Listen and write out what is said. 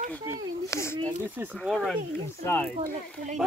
Too big. And this is orange inside.